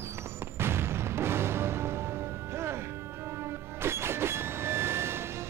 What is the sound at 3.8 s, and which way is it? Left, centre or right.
Music, right.